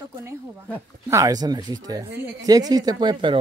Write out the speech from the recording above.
Conejo va. No, ese no existe. Sí existe, pues, pero.